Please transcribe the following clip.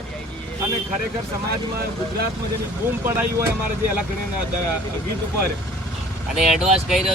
અને ખરેખર સમાજમાં, ગુજરાતમાં જેની બૂમ પડાઈ હોય અમારે જે અલખધણીના ગીત ઉપર. અને એડવાન્સ કહી રહ્યો.